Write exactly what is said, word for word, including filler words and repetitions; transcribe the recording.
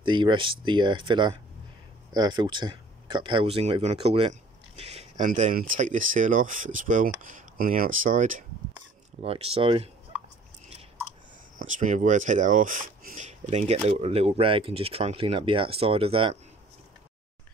The rest, the uh, filler, uh, filter, cup housing, whatever you wanna call it. And then take this seal off as well on the outside, like so. Spring everywhere, take that off, and then get a little, little rag and just try and clean up the outside of that.